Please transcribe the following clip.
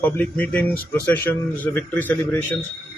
Public meetings, processions, victory celebrations.